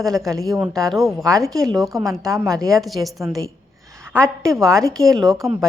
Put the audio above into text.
కలిగి ఉంటారో వారికే లోకమంతా మర్యాద చేస్తుంది. అట్టి వారికే లోకం.